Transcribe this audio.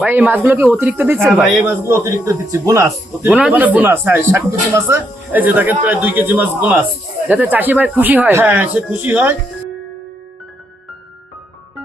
ভাই, এই মাছগুলো কি অতিরিক্ত দিচ্ছেন? ভাই, এই মাছগুলো অতিরিক্ত দিচ্ছি, বোনাস। অতিরিক্ত মানে বোনাস দিচ্ছেন? বোনাস, হ্যাঁ, 60 কেজি মাছে এই যে দেখেন প্রায় 2 কেজি মাছ বোনাস, যাতে চাষি ভাই খুশি হয়। হ্যাঁ, সে খুশি হয়।